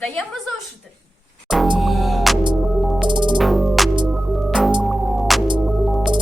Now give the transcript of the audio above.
Здаємо зошити.